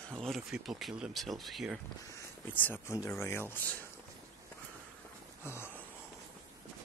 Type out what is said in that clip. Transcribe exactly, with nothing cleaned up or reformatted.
A lot of people kill themselves here. It's up on the rails. Oh.